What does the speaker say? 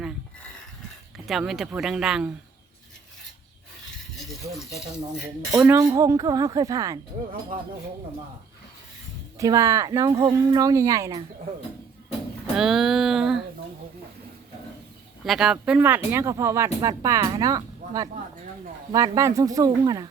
นะ เขาเจ้ามีแต่ผู้ดัง มันจะเพิ่มไปทางหนองหงส์ ๆ โอ้น้องคงคือว่าเราเคยผ่าน เออเขาผ่านหนองหงส์น่ะมา ที่ว่าน้องคงน้องใหญ่ๆนะ เออ เออ หนองหงส์น่ะ แล้วก็เป็นวัดอะไรหยังก็พอวัดป่าเนาะวัด บ้านยังหนอง วัดบ้านสูงๆอะนะ